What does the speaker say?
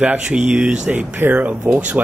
I've actually used a pair of Volkswagen.